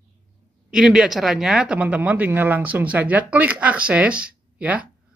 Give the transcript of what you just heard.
Ini dia caranya, teman-teman tinggal langsung saja klik akses ya.